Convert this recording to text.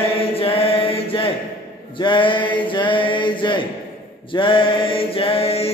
જય જય જય જય જય જય જય.